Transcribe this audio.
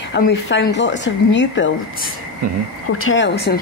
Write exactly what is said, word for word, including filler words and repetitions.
And we found lots of new builds, mm-hmm. hotels and